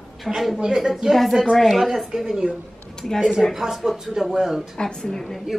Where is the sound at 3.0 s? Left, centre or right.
Centre.